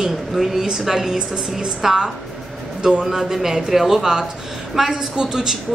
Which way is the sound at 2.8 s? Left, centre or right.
Right.